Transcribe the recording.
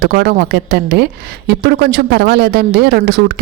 సర్దుకోవడం ఒక ఎత్తండి. ఇప్పుడు కొంచెం పర్వాలేదండి. 2 సూట్